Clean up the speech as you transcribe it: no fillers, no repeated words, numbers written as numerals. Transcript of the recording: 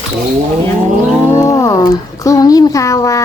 โอ้ โอ้ คือยินข่าวว่